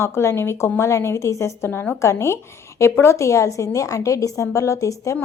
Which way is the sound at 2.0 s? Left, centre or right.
Left.